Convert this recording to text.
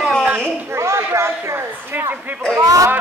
Teaching people.